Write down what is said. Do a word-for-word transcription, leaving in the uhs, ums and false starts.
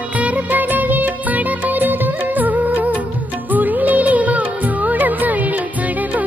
കർബലയിൽ പടപൊരുതുന്നു, ഉള്ളിലിമാനോളം തുള്ളി.